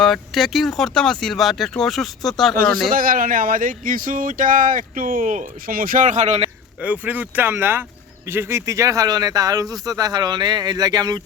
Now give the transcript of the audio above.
Trekking করতাম আছিল, but একটু অসুস্থতার কারণে। অসুস্থতার কারণে আমাদের কিছুটা একটু সমস্যার কারণে উপরে উঠলাম না, বিশেষ করে ইতিজার কারণে, তার অসুস্থতার কারণে এর লাগে আমরা।